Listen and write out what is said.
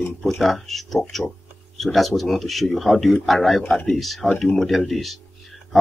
in ProtaStructure. So that's what I want to show you. How do you arrive at this? How do you model this?